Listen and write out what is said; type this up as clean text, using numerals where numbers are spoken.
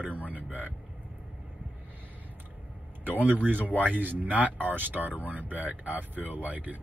Running back. The only reason why he's not our starter running back, I feel like, is